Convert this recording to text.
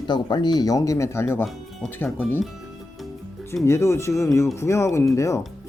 있다고 빨리 여왕개미한테 알려봐. 어떻게 할 거니? 지금 얘도 지금 이거 구경하고 있는데요.